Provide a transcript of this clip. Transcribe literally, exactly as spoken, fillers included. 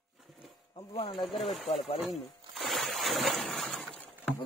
పంపు మనం దగ్గర పెట్టుకోవాలి, పలిగింది.